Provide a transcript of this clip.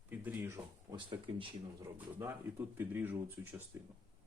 Підріжу, ось таким чином зроблю. Да? І тут підріжу оцю частину.